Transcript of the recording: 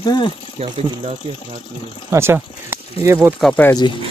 यहाँ पे जिन्नात के असरात नहीं। अच्छा, ये बहुत कप है जी।